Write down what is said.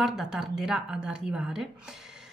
Tarderà ad arrivare.